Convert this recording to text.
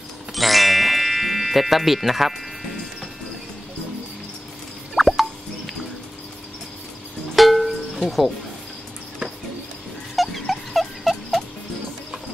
เตตาบิตนะครับ คู่6